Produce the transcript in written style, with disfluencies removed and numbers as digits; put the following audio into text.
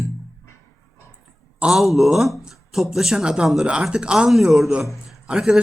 Avlu toplaşan adamları artık almıyordu. Arkadaşlar.